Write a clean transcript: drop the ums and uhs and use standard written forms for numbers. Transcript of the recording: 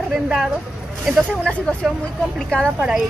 Arrendado. Entonces es una situación muy complicada para ellos.